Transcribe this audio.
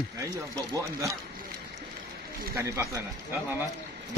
Nah iya, mbok-mboken to. Jangan dipaksa lah. Ya, Mama.